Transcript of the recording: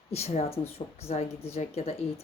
İş hayatınız çok güzel gidecek ya da eğitim.